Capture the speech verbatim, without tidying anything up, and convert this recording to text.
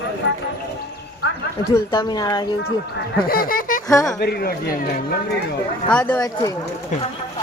ઝૂલતા મિનારા જેવું થયું. લબરી રોકી એમ લબરી રો. હા, દો છે.